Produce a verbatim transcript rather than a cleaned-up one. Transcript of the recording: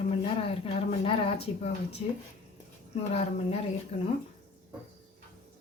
மணி நேரம் இருக்கு, அரை மணி நேரம் ஆச்சு. இப்போ வச்சு இன்னொரு அரை மணி நேரம் இருக்கணும்.